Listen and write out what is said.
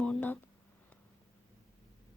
Oradan.